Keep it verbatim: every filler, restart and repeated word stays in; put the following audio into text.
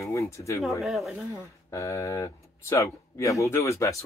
In winter, do we? Not really, no. Uh, so, yeah, we'll do as best.